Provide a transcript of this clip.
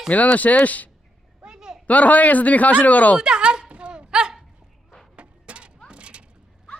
মিলানো শেষ, তোমার হয়ে গেছে, তুমি খাওয়া শুরু করো।